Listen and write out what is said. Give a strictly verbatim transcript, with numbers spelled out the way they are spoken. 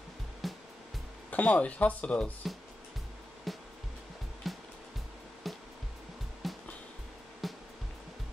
Komm mal, ich hasse das.